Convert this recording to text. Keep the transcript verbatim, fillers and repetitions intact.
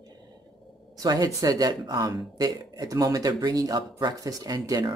So I had said that um, they, at the moment they're bringing up breakfast and dinner.